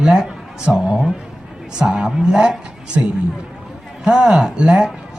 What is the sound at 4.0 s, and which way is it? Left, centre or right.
Speech, centre.